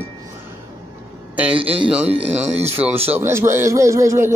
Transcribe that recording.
And you know, he's feeling himself, and that's great, that's great, that's great, that's great.